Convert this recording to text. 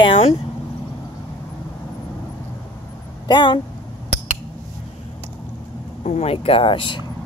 Down. Down. Oh my gosh.